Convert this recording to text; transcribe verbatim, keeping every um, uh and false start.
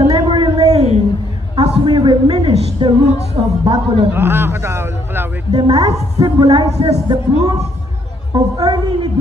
Memory lane as we reminisce the roots of Bacolod. Ah, kalawig. The mask symbolizes the proof of early.